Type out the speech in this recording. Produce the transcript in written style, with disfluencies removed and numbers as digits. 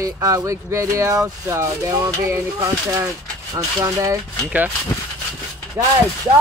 A week video, so there won't be any content on Sunday. Okay. Guys,